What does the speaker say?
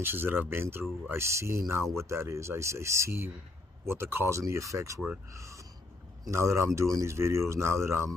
That I've been through, I see now what that is. I see what the cause and the effects were. Now that I'm doing these videos, now that I'm